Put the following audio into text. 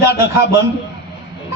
ડખા બંધ.